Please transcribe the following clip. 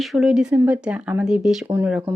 16ই ডিসেম্বরটা আমাদের বেশ অন্যরকম।